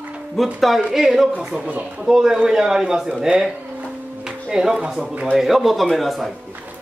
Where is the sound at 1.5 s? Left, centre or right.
Right.